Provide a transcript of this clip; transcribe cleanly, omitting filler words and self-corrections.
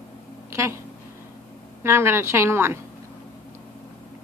Okay, now I'm going to chain 1.